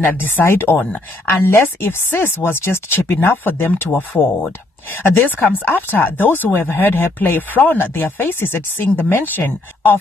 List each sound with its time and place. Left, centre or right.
0.0 s speech: left